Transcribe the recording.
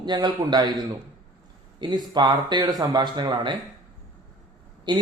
ഞങ്ങൾക്കുണ്ടായിരുന്നു. ഇനി സ്പാർട്ടയുടെ സംഭാഷണങ്ങളാണ്. ഇനി.